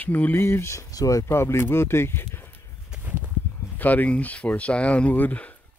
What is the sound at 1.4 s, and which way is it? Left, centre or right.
Speech, left.